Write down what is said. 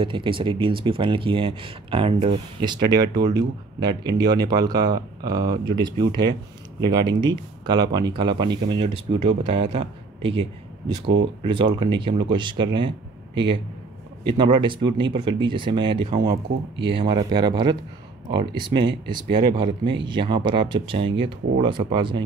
थे, कई सारी डील्स भी फाइनल किए हैं। And yesterday I told you that India और नेपाल का जो डिस्प्यूट है रिगार्डिंग the Kalapani, Kalapani का मैंने जो डिस्प्यूट है वो बताया था, ठीक है, जिसको रिजॉल्व करने की हम लोग कोशिश कर रहे हैं, ठीक है। इतना बड़ा डिस्प्यूट नहीं, पर फिर भी जैसे मैं दिखाऊँ आपको, ये है हमारा प्यारा भारत, और इसमें इस प्यारे भारत में यहाँ पर आप जब जाएंगे थोड़ा सा पास जाएंगे।